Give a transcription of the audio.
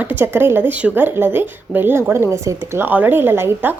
நாட்டு சர்க்கரை இல்லது சுகர் இல்லது வெல்லம் கூட நீங்கள் சேர்த்துக்கலாம். ஆல்ரெடி இல்லை லைட்டாக.